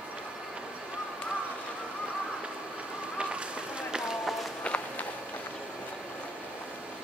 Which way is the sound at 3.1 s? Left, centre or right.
Right.